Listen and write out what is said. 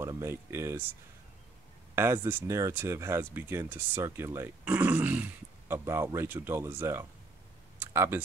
Want to make is, as this narrative has begun to circulate about Rachel Dolezal, I've been